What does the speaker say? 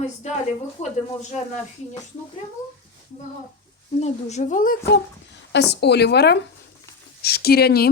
Ось далі виходимо вже на фінішну пряму. Вага не дуже велика. С Олівера. Шкіряні.